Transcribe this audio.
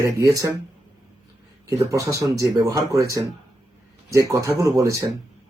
গিয়েছেন, কিন্তু প্রশাসন যে ব্যবহার করেছেন, যে কথাগুলো বলেছেন,